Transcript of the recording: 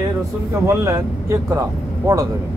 রসুলকে বললেন ইকরা, পড়ো তুমি।